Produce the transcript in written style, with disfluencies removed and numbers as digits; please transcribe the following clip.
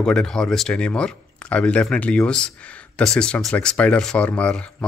Garden Harvest anymore. I will definitely use the systems like Spider Farmer,